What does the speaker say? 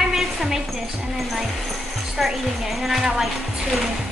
Minutes to make this and then start eating it, and then I got like 2.